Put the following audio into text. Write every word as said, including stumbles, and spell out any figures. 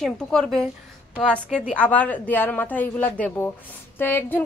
Shampoo করবে, তো আজকে আবার দিয়ার মাথায় এগুলা দেব। তো একজন।